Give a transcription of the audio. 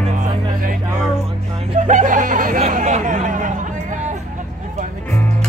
Thank you.